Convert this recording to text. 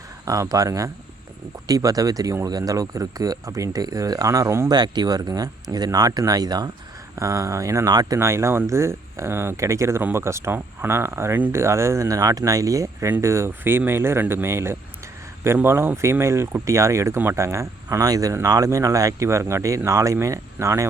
பாருங்கள், குட்டி பார்த்தாவே தெரியும் உங்களுக்கு எந்த அளவுக்கு இருக்குது அப்படின்ட்டு. இது ஆனால் ரொம்ப ஆக்டிவாக இருக்குங்க. இது நாட்டு நாய் தான். ஏன்னா நாட்டு நாயெலாம் வந்து கிடைக்கிறது ரொம்ப கஷ்டம். ஆனால் ரெண்டு, அதாவது இந்த நாட்டு நாயிலேயே 2 ஃபீமேலு 2 மேலு. பெரும்பாலும் ஃபீமேல் குட்டி யாரும் எடுக்க மாட்டாங்க. ஆனால் இது நாலுமே நல்லா ஆக்டிவாக இருக்கங்காட்டி நாளையுமே நானே.